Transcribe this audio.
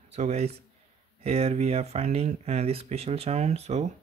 So guys, here we are finding this special sound. So